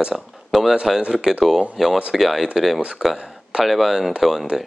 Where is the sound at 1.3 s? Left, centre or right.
Centre.